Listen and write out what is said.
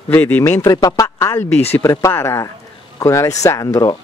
Vedi, mentre papà Albi si prepara con Alessandro.